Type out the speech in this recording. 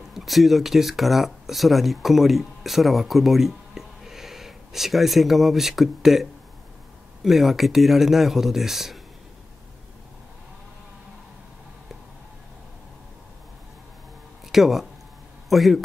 梅雨時ですから空は曇り、紫外線が眩しくって目を開けていられないほどです。今日はお昼。